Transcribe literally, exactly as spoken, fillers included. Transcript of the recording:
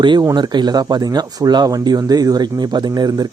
ஒரே ஓனர் கையில் தான் பார்த்தீங்கன்னா ஃபுல்லாக வண்டி வந்து இது வரைக்குமே பார்த்தீங்கன்னா இருந்திருக்கு.